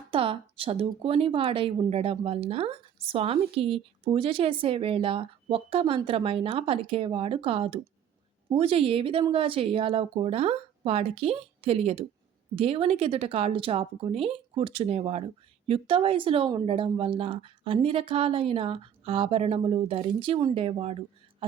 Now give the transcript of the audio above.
భర్త చదువుకోని వాడై ఉండడం వలన స్వామికి పూజ చేసే వేళ ఒక్క మంత్రమైనా పలికేవాడు కాదు. పూజ ఏ విధంగా చేయాలో కూడా వాడికి తెలియదు. దేవునికి ఎదుట కాళ్ళు చాపుకుని కూర్చునేవాడు. యుక్త వయసులో ఉండడం వలన అన్ని రకాలైన ఆభరణములు ధరించి ఉండేవాడు.